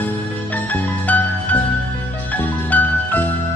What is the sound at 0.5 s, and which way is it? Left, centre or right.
Music, left.